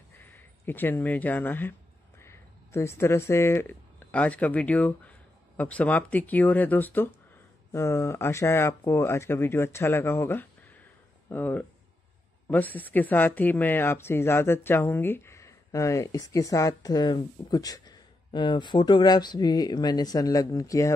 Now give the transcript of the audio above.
Kitchen में जाना है। तो इस तरह से आज का वीडियो अब समाप्ति की ओर है दोस्तों। आशा है आपको आज का वीडियो अच्छा लगा होगा। और बस इसके साथ ही मैं आपसे इजाज़त चाहूँगी। इसके साथ कुछ फ़ोटोग्राफ्स भी मैंने संलग्न किया है।